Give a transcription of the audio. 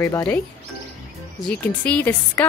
Everybody, as you can see, the sky.